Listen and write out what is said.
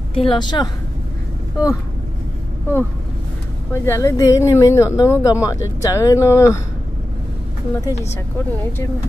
Thì lo sao? Ô ô, bây giờ lấy tiền thì mình nuốt nó có mọ chợ chợ nó thế chỉ sạch cốt nữa chứ mà.